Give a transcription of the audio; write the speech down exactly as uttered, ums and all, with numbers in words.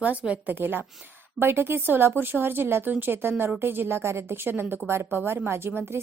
व्यक्त केला. बैठकीत सोलापूर शहर जिल्ह्यातून चेतन नरोटे, जिल्हा कार्याध्यक्ष नंदकुमार पवार, माजी मंत्री.